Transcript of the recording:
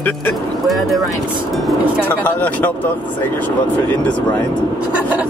Where the Rind. Ich kann Tamara glaubt auch, das englische Wort für Rind ist Rind.